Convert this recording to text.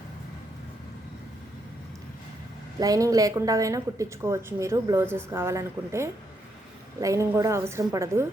Lining లేకుండా అయినా కుట్టించుకోవచ్చు మీరు బ్లౌజెస్ కావాలనుకుంటే, లైనింగ్ కూడా అవసరం పడదు.